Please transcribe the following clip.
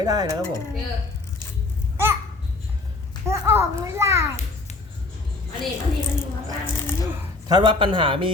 ได้นะครับผม เอ๊ะ มันออกไม่ได้ มานี่มานี่มานี่มาบ้านนี่ คาดว่าปัญหามี